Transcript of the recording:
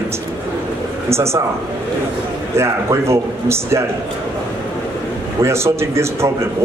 Ni sawa? Yeah, kwa hivyo msijali. We are sorting this problem.